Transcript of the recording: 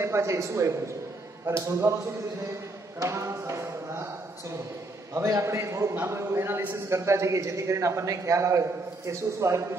આપ્યા છે એ શું આપ્યું છે અને શોધવાનું શું કીધું છે? ક્રમાંક સહસંબંધાંક શોધો. હવે આપણે થોડુંક નાનું એવું એનાલિસિસ કરતા જઈએ, જેથી કરીને આપણને ખ્યાલ આવે કે શું શું આપ્યું.